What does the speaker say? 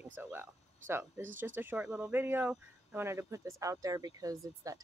So well. So this is just a short little video. I wanted to put this out there because it's that